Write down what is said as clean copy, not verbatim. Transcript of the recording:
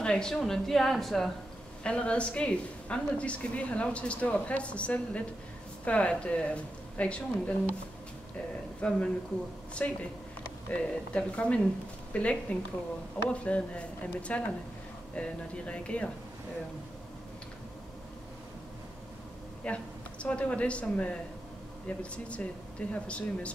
Reaktionerne, de er altså allerede sket. Andre, de skal lige have lov til at stå og passe sig selv lidt, før at reaktionen, før man vil kunne se det. Der vil komme en belægning på overfladen af metallerne, når de reagerer. Ja, jeg tror, det var det, som jeg vil sige til det her forsøg med.